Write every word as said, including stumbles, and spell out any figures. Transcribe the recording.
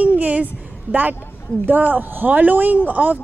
Is that the hollowing of